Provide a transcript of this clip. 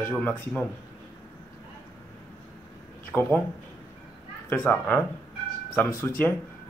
Au maximum. Tu comprends? Fais ça, hein? Ça me soutient.